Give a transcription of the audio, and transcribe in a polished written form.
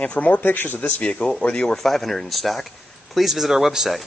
And for more pictures of this vehicle or the over 500 in stock, please visit our website.